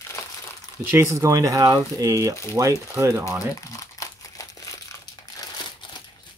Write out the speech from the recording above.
The Chase is going to have a white hood on it.